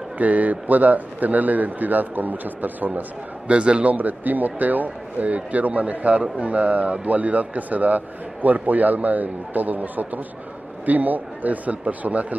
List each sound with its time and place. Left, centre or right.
0.2 s speech: right
3.4 s a man's voice: right
3.9 s a man's voice: right